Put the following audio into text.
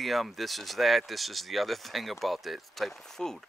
This is that, this is the other thing about that type of food.